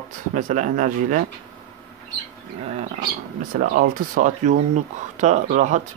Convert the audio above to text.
Mesela enerjiyle mesela 6 saat yoğunlukta rahat.